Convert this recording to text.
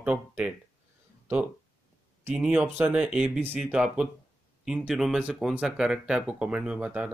Of date. तो तीन ही option है ABC, तो आपको इन तीनों में से कौन सा करेक्ट है आपको कमेंट में बताना।